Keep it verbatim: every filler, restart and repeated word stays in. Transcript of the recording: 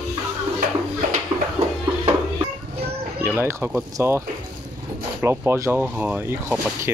Giờ lấy khỏi có cho lâu bao rau họ ít khó bạc.